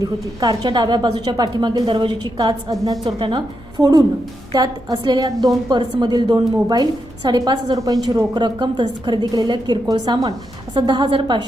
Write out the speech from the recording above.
होती. कारच्या डाव्या बाजूच्या पाठीमागील दरवाजाची काच अज्ञात चोरट्यानं फोडून त्यात असलेल्या दोन पर्समधील दोन मोबाईल, 5,500 रुपयांची रोख रक्कम तसेच खरेदी केलेलं किरकोळ सामान असं 10,500.